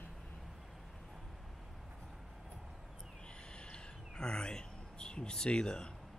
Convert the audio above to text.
Alright, you can see the